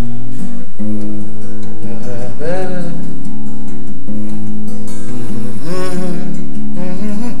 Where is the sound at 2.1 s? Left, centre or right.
Centre.